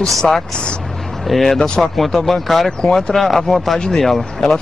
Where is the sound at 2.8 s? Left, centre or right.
Left.